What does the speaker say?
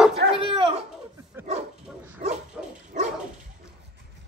Tükürüyor.